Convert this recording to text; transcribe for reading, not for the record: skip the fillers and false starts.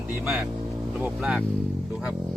ดีมาก ระบบรากดูครับ